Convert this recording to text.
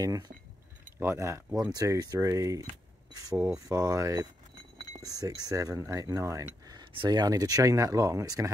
Like that. 1, 2, 3, 4, 5, 6, 7, 8, 9. So yeah, I need a chain that long. It's going to